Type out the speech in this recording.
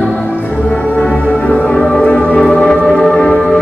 (no speech)